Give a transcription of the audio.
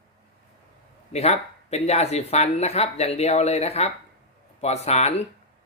นี่ครับ เป็นยาสีฟันนะครับ อย่างเดียวเลยนะครับ ปลอดสาร